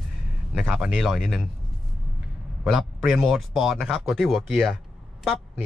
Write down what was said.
นะครับ อันนี้รออีกนิดนึง เวลาเปลี่ยนโหมดสปอร์ตนะครับ กดที่หัวเกียร์ปั๊บนี่